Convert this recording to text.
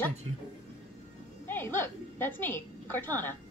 Thank you. Hey, look, that's me, Cortana.